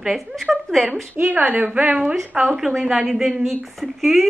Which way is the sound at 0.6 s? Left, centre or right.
Centre.